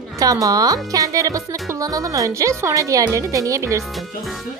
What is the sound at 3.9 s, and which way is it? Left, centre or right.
Speech, centre.